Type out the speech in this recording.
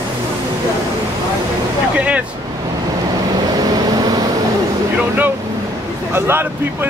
You can answer. You don't know? A lot of people.